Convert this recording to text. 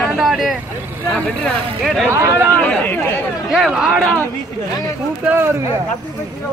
வாடா, கூப்பிட்டா வருவியா?